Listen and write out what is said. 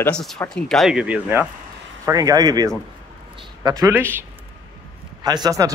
Das ist fucking geil gewesen, ja? Fucking geil gewesen. Natürlich heißt das natürlich,